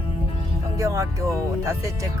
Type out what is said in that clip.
성경학교 닷새째.